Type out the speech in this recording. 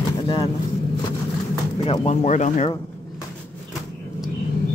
And then we got one more down here.